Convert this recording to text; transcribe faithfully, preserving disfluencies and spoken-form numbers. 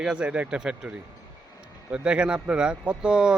ঠিক আছে, এটা একটা ফ্যাক্টরি। তো দেখেন আপনারা কত।